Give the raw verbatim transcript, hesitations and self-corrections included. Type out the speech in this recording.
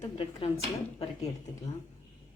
Bread க்ரம்ஸில் பரட்டி எடுத்துக்கலாம்.